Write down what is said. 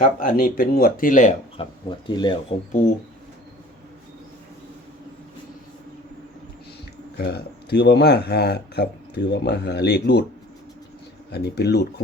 ครับ อันนี้เป็นงวดที่แล้วครับ งวดที่แล้วของปู่ ก็ถือว่ามาหาครับ ถือว่ามาหาเลขรูด อันนี้เป็นรูดของ